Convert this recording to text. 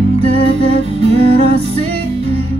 Te quiero así.